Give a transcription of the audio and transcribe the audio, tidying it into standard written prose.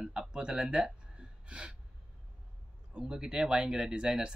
அப்போதுலேருந்து உங்ககிட்டே வாங்கிக்கிற டிசைனர்ஸ்.